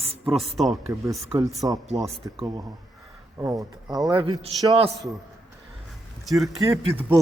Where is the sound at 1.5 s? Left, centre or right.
Centre.